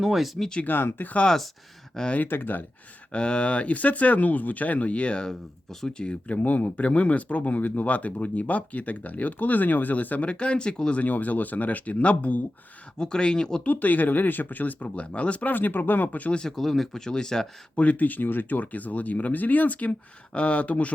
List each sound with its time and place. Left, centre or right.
0.0 s speech: centre
0.6 s speech: left
2.2 s speech: left
3.1 s speech: centre
11.0 s speech: left
13.0 s speech: centre
13.7 s speech: left
15.5 s speech: left
16.3 s speech: centre
16.6 s speech: centre
17.7 s speech: left